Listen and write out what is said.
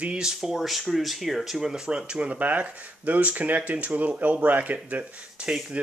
These four screws here, two in the front, two in the back, those connect into a little L bracket that take